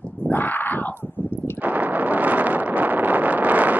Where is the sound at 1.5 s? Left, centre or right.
Right.